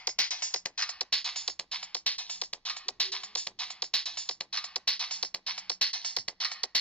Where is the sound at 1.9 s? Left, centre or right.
Left.